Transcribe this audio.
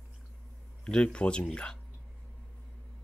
를 부어줍니다.